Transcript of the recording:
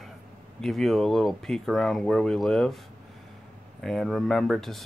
Give you a little peek around where we live. And remember to